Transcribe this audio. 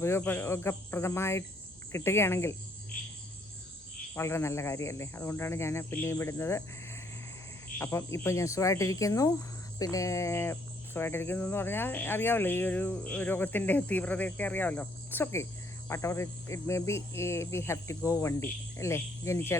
ഉപയോഗപ്രദമായി കിട്ടുകയാണെങ്കിൽ വളരെ നല്ല കാര്യമല്ലേ? അതുകൊണ്ടാണ് ഞാൻ പിന്നെയും വിടുന്നത്. അപ്പം ഇപ്പം ഞാൻ സുഖമായിട്ടിരിക്കുന്നു. പിന്നെ സുഖമായിട്ടിരിക്കുന്നു എന്ന് പറഞ്ഞാൽ അറിയാമല്ലോ, ഈ ഒരു രോഗത്തിൻ്റെ തീവ്രതയൊക്കെ അറിയാമല്ലോ. It's okay, whatever it may be, we have to go one day, അല്ലേ? ജനിച്ചാൽ.